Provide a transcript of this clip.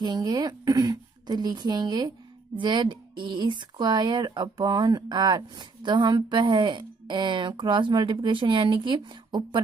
लिखेंगे तो लिखेंगे Z E square upon R। तो हम क्रॉस मल्टीप्लिकेशन यानी कि ऊपर।